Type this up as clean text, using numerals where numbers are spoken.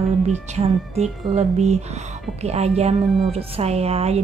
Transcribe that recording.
Lebih cantik, lebih oke aja menurut saya.